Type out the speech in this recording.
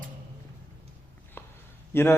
You know,